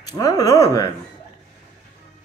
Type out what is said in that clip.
I don't know, man.